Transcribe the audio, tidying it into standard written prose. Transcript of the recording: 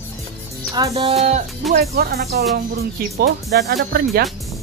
Ada dua ekor anak kolong burung cipoh dan ada perenjak.